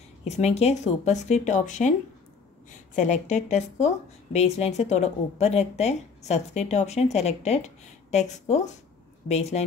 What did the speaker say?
इसमें क्या है, superscript option selected text को बेस लाइन से थोड़ा ऊपर रखता है, subscript option selected text को बेस लाइन।